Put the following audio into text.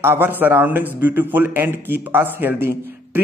Our surroundings beautiful and keep us healthy.